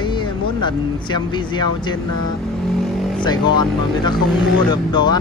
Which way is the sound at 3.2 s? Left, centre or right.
Centre.